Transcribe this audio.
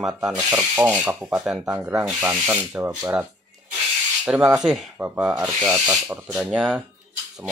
Kecamatan Serpong, Kabupaten Tangerang, Banten, Jawa Barat. Terima kasih Bapak Arga atas orderannya.